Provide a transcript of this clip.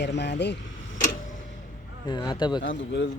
Mahadev. आता बघ. गरज.